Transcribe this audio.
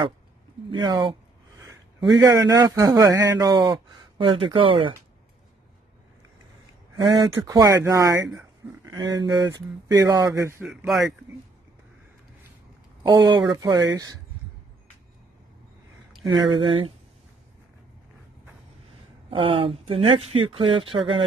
You know, we got enough of a handle with Dakota. And it's a quiet night, and this vlog is like all over the place and everything. The next few clips are going to